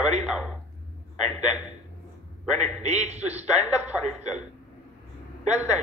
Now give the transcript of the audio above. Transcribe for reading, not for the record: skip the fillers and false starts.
Every now and then, when it needs to stand up for itself, tell the